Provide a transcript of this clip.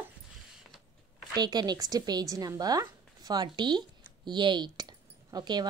Take a next page number 48. Okay.